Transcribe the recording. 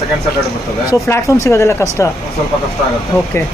Second Saturday ಬರ್ತದೆ. So platform ಸಿಗೋದೆಲ್ಲ ಕಷ್ಟ, ಸ್ವಲ್ಪ ಕಷ್ಟ ಆಗುತ್ತೆ. ಓಕೆ.